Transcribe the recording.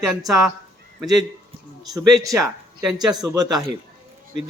त्यांचा म्हणजे शुभेच्छा त्यांच्यासोबत आहेत.